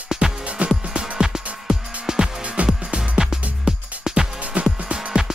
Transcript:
(no speech)